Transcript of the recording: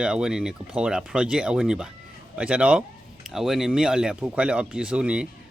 အဝဲန့ၣ်န့ၣ် ကဖီၣ်ဝဲဒၣ် project အဝဲန့ၣ်ဘၣ်. ဘၣ်ဆၣ်ဒီး အဝဲန့ၣ်မ့ၢ်အီၤလဲၣ်အဖိခွါလၢအီပံစိန့ၣ်